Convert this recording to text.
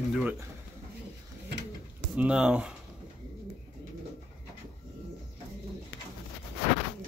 Do it now.